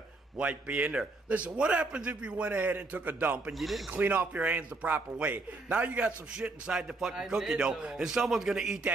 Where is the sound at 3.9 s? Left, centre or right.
Right.